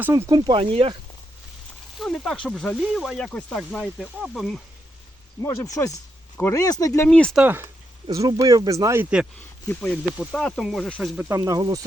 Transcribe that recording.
Часом в компаніях, ну, не так, щоб жалів, а якось так, знаєте, може б щось корисне для міста зробив би, знаєте, типу як депутатом, може, щось би там наголосував.